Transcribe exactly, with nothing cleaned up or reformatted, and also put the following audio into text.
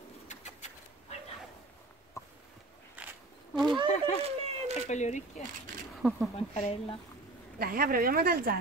Guarda. Con le orecchie. Bancarella. Dai, proviamo ad alzare.